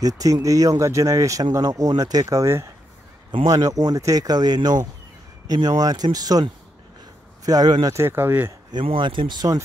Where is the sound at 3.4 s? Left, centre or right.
Right.